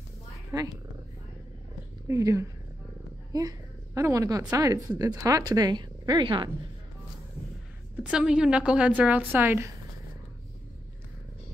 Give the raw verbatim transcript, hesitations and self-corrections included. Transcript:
Hi. What are you doing? Yeah, I don't want to go outside. It's, it's hot today. Very hot. But some of you knuckleheads are outside.